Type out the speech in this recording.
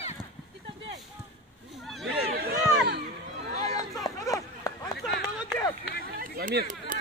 Ай, Ансар, хорош! Ансар, молодец! Дамир.